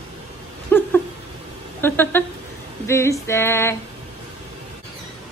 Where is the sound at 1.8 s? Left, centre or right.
Centre.